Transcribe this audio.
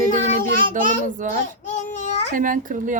De yine bir dalımız var. Hemen kırılıyor.